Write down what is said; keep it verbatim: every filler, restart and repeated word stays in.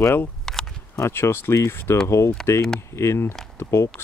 Well. I just leave the whole thing in the box.